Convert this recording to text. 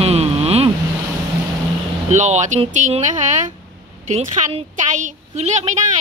หล่อจริงๆนะคะ ถึงคันใจคือเลือกไม่ได้